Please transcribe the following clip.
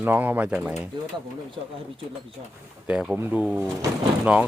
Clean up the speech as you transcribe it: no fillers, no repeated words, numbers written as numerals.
น้องเขามาจากไหน หรือว่าถ้าผมรับผิดชอบก็ให้พี่จุดรับผิดชอบ แต่ผมดูน้อง